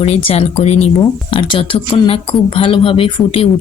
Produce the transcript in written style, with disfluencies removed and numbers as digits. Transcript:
করে জাল করে নিব। আর যতক্ষণ না খুব ভালোভাবে ফুটে।